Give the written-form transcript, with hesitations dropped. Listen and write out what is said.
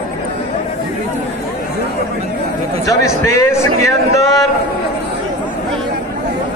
जब इस देश के अंदर।